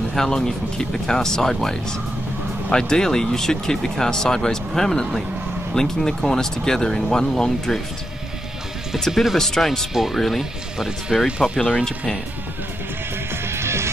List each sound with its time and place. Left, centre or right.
0.1 s speech: centre
9.1 s speech: centre
11.2 s speech: centre
13.5 s music: right